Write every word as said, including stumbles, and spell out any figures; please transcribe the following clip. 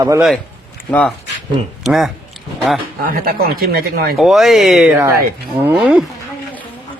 มาเลยเนาะ อืม นะอ่ะ เอาให้ตากล้องชิมหน่อยจักหน่อย โอ้ยนะ ใจ อืม